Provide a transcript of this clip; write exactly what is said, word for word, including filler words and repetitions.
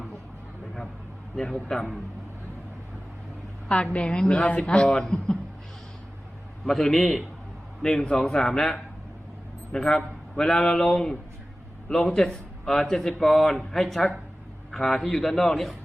นะครับ เนี่ยหกต่ำ ปากแดงไม่มี หรือห้าสิบปอนด์ มาถึงนี่ หนึ่งสองสามแล้ว นะครับ เวลาเราลง ลงเจ็ดเอ่อเจ็ดสิบปอนด์ให้ชักขาที่อยู่ด้านนอกนี้